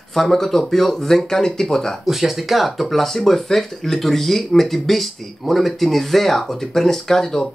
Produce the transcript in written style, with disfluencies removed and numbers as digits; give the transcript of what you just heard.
Φάρμακο το οποίο δεν κάνει τίποτα. Ουσιαστικά το placebo effect λειτουργεί με την πίστη, μόνο με την ιδέα ότι παίρνεις κάτι το